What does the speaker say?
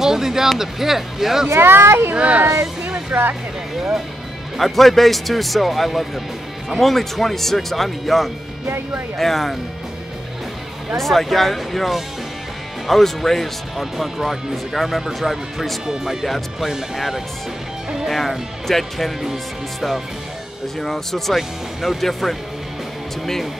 Holding down the pit. Yeah. Yeah, he was. He was rocking it. Yeah. I play bass too, so I love him. I'm only 26. I'm young. Yeah, you are young. And it's like, yeah, you know, I was raised on punk rock music. I remember driving to preschool, my dad's playing the Adicts and Dead Kennedys and stuff, as you know, so it's like no different to me.